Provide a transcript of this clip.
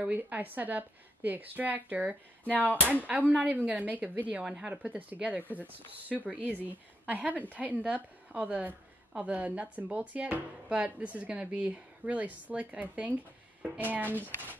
I set up the extractor. Now, I'm not even going to make a video on how to put this together because it's super easy. I haven't tightened up all the nuts and bolts yet, but this is going to be really slick, I think. And